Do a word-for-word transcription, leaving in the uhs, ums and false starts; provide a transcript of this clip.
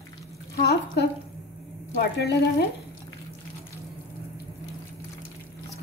Half cup water लगा है।